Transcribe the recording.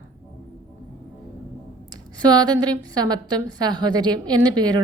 സ്വാതന്ത്ര്യം, സമത്വം, സാഹോദര്യം എന്നു പേരുള്ള.